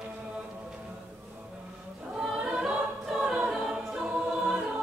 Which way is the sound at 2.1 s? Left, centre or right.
Centre.